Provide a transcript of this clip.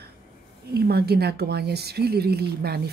Yung mga ginagawa niya is really, really manifest.